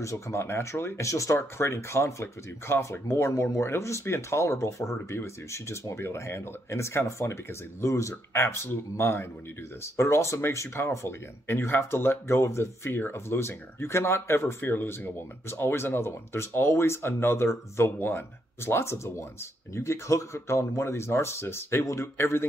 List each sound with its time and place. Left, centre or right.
0.0 s speech: left